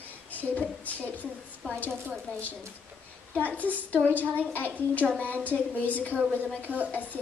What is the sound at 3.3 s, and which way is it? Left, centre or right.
A woman's voice, left.